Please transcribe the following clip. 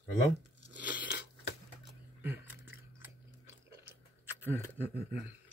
Hello?